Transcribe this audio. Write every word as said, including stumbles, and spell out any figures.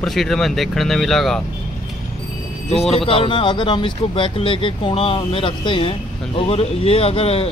Cedar में देखने में मिलेगा। तो और कारण अगर हम इसको बैक लेके कोना में रखते हैं, अगर ये अगर।